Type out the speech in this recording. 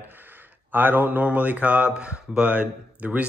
I don't normally cop, but the reason